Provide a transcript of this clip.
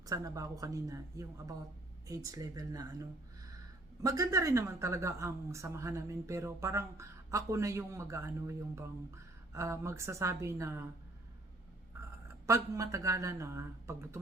Sana ba ako kanina, yung about age level na ano. Maganda rin naman talaga ang samahan namin, pero parang ako na yung mag-ano, yung bang magsasabi na pag matagalan na, pag